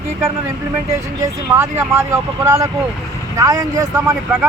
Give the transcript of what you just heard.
వర్గీకరణను ఇంప్లిమెంటేషన్ చేసి మాదిగ ఉపకులాలకు న్యాయం చేస్తామని.